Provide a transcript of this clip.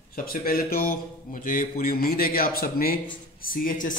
सबसे पहले तो मुझे पूरी उम्मीद है कि आप सबने CHSL।